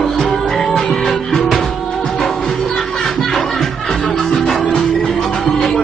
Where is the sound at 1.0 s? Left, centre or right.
Centre.